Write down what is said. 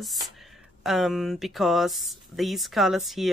Because these colors here.